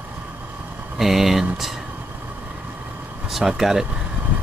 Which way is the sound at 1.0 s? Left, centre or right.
Centre.